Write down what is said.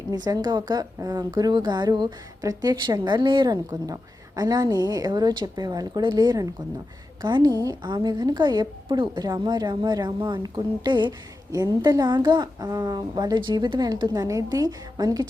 నిజంగా ఒక గురువు గారు ప్రత్యక్షంగా లేరు అనుకుందాం, అలానే ఎవరో చెప్పేవాళ్ళు కూడా లేరు అనుకుందాం. కానీ ఆమె కనుక ఎప్పుడు రామ రామ రామ అనుకుంటే ఎంతలాగా వాళ్ళ జీవితం వెళ్తుంది అనేది మనకి.